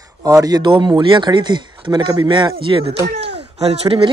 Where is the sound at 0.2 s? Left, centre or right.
Centre.